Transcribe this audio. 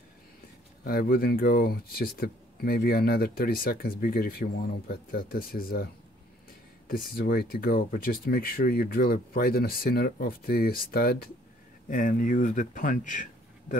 I wouldn't go just maybe another 30 seconds bigger if you want to, but this is the way to go. But just make sure you drill it right in the center of the stud and use the punch that